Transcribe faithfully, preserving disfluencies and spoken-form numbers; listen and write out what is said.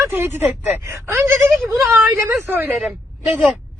Tehdit etti. Önce dedi ki bunu aileme söylerim dedi.